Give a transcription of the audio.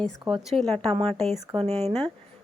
వేసుకోవచ్చు, ఇలా టమాటా వేసుకొని అయినా.